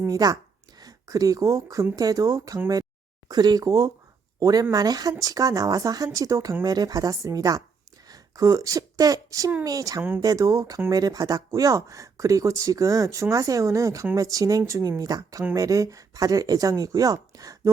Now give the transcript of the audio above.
그리고 금태도 경매, 그리고 오랜만에 한치가 나와서 한치도 경매를 받았습니다. 그 10대 신미 장대도 경매를 받았고요. 그리고 지금 중화새우는 경매 진행 중입니다. 경매를 받을 예정이고요.